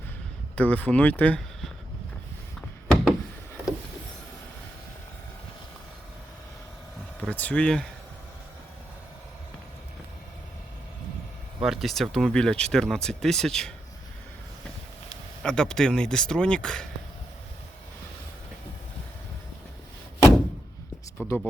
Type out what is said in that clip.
Телефонуйте. Працює. Вартість автомобіля 14 тисяч. Адаптивний дистронік. Сподобалося.